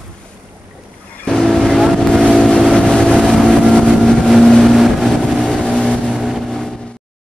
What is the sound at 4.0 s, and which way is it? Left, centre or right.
Vehicle, centre.